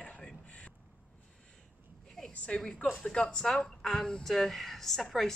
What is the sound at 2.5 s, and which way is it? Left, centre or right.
A woman's voice, left.